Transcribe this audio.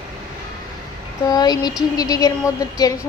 তো এই মিটিং টিটিংয়ের মধ্যে টেনশন।